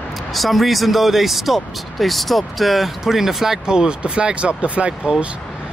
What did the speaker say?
Some reason though, they stopped. They stopped putting the flags up, the flagpoles.